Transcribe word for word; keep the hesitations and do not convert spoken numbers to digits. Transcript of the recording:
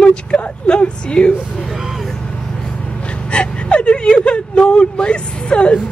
Much God loves you. And if you had known my son.